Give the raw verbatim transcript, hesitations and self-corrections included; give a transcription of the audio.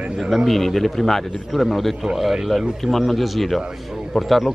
Dei bambini delle primarie, addirittura mi hanno detto all'ultimo anno di asilo, portarlo.